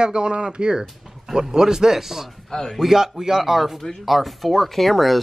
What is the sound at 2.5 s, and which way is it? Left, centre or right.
Speech, centre.